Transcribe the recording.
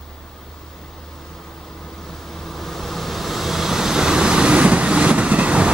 (no speech)